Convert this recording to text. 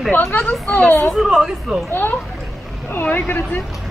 망가졌어. 나 스스로 하겠어. 어? 왜 그러지?